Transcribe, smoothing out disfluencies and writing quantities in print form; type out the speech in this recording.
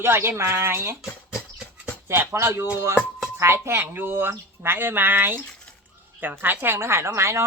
ย่อยายไหม แจกของเราอยู่ ขายแพงอยู่ไหนเอ้ยไม้ แต่ขายแพงหรือหายแล้วไม้เนาะ.